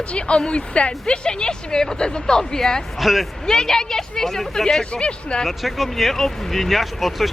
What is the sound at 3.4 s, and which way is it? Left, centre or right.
Speech, centre.